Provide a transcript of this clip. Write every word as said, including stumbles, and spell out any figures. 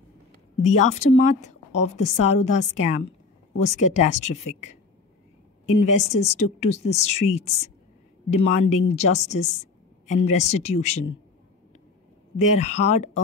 The aftermath of the Saradha scam was catastrophic. Investors took to the streets demanding justice and restitution. Their hard